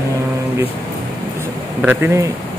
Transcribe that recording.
Nggih. Berarti ini.